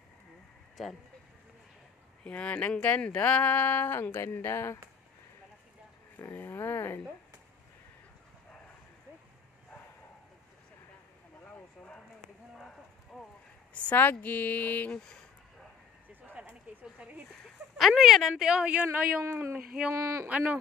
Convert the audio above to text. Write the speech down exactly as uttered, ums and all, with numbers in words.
Diyan. Ayan, ang ganda. Ang ganda. Ayan. Saging. Ano yan, ante? Oh, yun, oh, yung, yung, ano.